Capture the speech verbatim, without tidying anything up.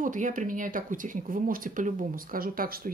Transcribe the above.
Вот я применяю такую технику. Вы можете по-любому. Скажу так, что